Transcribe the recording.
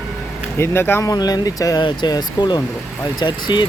இந்த காம்பவுண்ட்லேருந்து ஸ்கூலு வந்துடும். அது சர்ச்சு.